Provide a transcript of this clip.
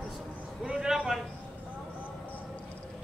10-8.